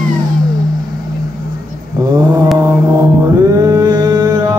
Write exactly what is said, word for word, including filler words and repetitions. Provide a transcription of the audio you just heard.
Amore.